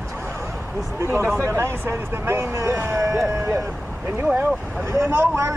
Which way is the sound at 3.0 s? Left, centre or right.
Right.